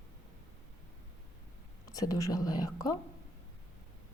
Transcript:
Це дуже легко.